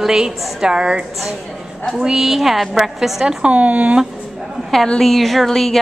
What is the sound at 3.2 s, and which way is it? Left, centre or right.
Speech, right.